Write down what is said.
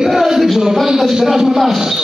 Δεν ξέρω, πάλι τα συμπεράσματά σας.